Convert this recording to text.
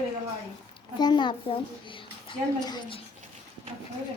Sen ne yapıyorsun? Gelmez gelmez. Bak öyle.